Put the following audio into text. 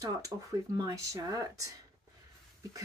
Start off with my shirt because